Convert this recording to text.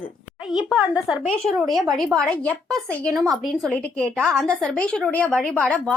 இப்ப அந்த சர்வேஸ்வருடைய வழிபாடை எப்ப செய்யணும் அப்படின்னு சொல்லிட்டு கேட்டா, அந்த சர்வேஸ்வருடைய வழிபாடை